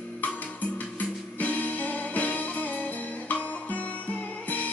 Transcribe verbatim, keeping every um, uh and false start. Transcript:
(no speech)